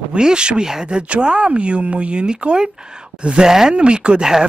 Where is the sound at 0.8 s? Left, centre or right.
Right.